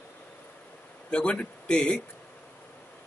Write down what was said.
We are going to take